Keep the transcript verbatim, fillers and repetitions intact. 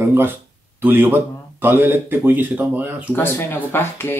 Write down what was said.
Rõngas tuli juba talvel ette, kuigi seda on vaja suvel. Kasvõi nagu pähkli.